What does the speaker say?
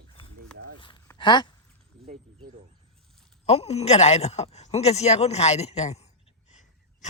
ได้ ฮะ ได้ที่ใช่ดอก เอ้า มึงก็ได้เนาะ มึงก็เสียคนขายนี่แหละ ข